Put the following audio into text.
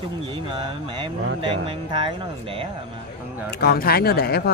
Chung vậy mà mẹ em đang mang thai nó gần đẻ rồi mà. Còn tháng nữa đẻ phải.